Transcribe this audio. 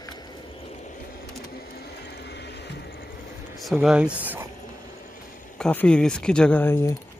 So guys, काफ़ी risky जगह है ये।